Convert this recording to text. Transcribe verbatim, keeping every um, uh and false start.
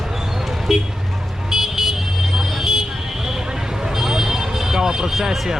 Цікава процесія.